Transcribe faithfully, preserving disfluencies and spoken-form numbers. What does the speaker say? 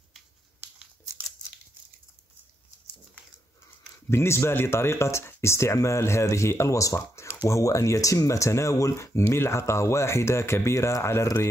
بالنسبة لطريقة استعمال هذه الوصفة، وهو أن يتم تناول ملعقة واحدة كبيرة على الريق.